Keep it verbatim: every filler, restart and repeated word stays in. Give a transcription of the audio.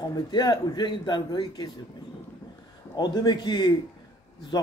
Метия, уже ин даргоҳи кесар мешавад. Одаме ки.